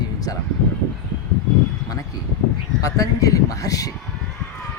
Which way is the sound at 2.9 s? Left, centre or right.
Left.